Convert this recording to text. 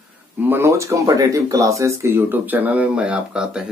Manoj competitive classes के YouTube channel में मैं आपका तहे